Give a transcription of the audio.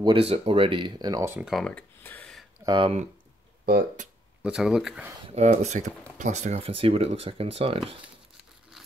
What is already an awesome comic. But let's have a look. Let's take the plastic off and see what it looks like inside.